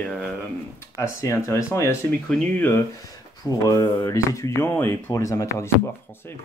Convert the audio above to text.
Assez intéressant et assez méconnu pour les étudiants et pour les amateurs d'histoire français.